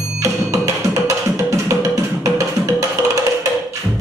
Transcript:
(no speech)